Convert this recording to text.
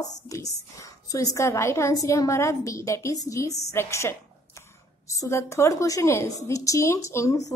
This. So इसका right answer है हमारा B, that is refraction. So the third question is the change in